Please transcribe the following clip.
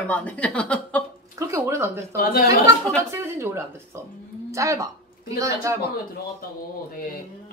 얼마 안 되잖아. 그렇게 오래는 안 됐어. 맞아요. 생각보다 친해진 지 오래 안 됐어. 짧아. 근데 기간이 짧아. 단축번호에 들어갔다고 되게.